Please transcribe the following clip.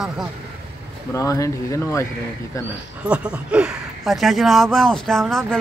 خان۔ عمران خان ٹھیک اے، نواز شریف نے کی کرنا؟ اچھا جناب، اس ٹائم نا۔